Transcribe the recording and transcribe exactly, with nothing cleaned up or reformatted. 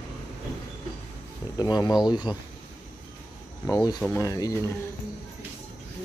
Это моя малыха. Малыха моя, видели?